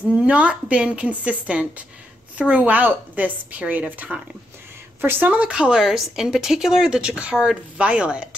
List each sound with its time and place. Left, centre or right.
0.1 s a woman's voice: right
5.0 s a woman's voice: right
5.3 s a woman's voice: right